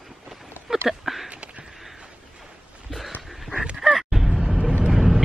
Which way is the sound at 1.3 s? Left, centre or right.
Right.